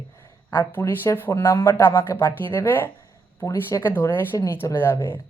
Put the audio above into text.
আর পুলিশের ফোন নাম্বারটা আমাকে পাঠিয়ে দেবে, পুলিশ একে ধরে এসে নিয়ে চলে যাবে।